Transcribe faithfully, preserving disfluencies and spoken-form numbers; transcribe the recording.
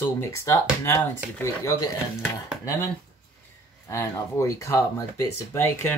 All mixed up now into the Greek yogurt and the lemon. And I've already cut my bits of bacon.